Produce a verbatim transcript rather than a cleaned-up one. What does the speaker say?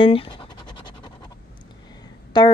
Third.